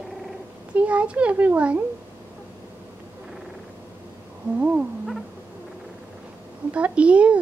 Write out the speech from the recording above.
Say hi to everyone. Oh. What about you?